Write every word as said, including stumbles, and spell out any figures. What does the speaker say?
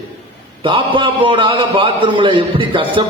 தாப்பா போடாத பாத்ரூம்ல எப்படி கஷ்ட.